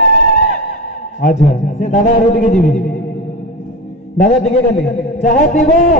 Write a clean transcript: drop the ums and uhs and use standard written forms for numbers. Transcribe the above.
ଆଚ୍ଛା, ସେ ଦାଦା ଆଡ଼କୁ ଟିକେ ଯିବି। ଦାଦା, ଟିକେ ଖାଲି ଚାହା ପିଇବ?